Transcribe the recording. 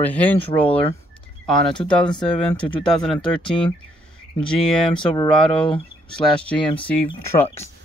Hinge roller on a 2007 to 2013 GM Silverado slash GMC trucks.